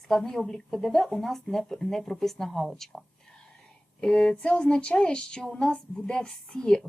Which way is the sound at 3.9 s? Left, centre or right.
Centre.